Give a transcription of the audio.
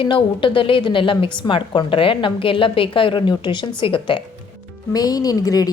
ತಿನ್ನೋ ಊಟದಲ್ಲೇ ಇದನ್ನೆಲ್ಲ ಮಿಕ್ಸ್ ಮಾಡಿಕೊಂಡ್ರೆ ನಮಗೆಲ್ಲ ಬೇಕಾಗಿರೋ ನ್ಯೂಟ್ರಿಷನ್ ಸಿಗುತ್ತೆ. ಮೇಯ್ನ್.